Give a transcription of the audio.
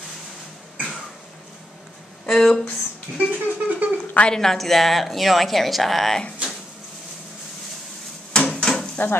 Oops. I did not do that. You know I can't reach that high. That's not.